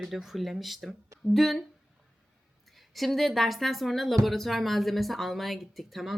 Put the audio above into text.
Dün fullemiştim. Dün şimdi dersten sonra laboratuvar malzemesi almaya gittik, tamam.